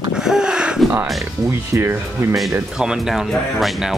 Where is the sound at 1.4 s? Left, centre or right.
Right.